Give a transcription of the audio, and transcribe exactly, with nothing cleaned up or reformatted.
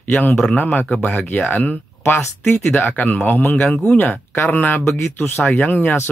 Yang bernama kebahagiaan pasti tidak akan mau mengganggunya karena begitu sayangnya.